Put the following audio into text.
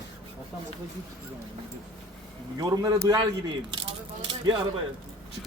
Hasan burada git. Yorumlara duyar gibiyim. Bir arabaya.